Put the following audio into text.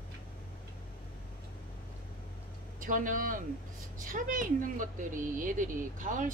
저는 샵에 있는 것들이 얘들이 가을.